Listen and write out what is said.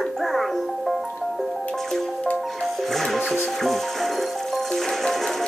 Oh, this is cool.